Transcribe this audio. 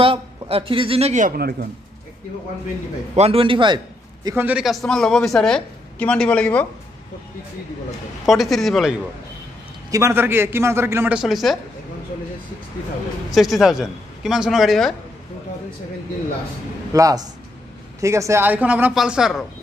3G নে কি আপোনাৰ এইখন? 125। 125। এইখন যদি কাষ্টমাৰ ল'ব বিচাৰে, কিমান দিব লাগিব? 43 দিব লাগিব। 43 দিব লাগিব। কিমান হাজাৰ কিলোমিটাৰ চলিছে? এইখন চলিছে 60,000। 60,000। কিমান চনৰ গাড়ী হয়? 2017 লাষ্ট। লাষ্ট, ঠিক আছে। আৰু এইখন আপোনাৰ পালচাৰ।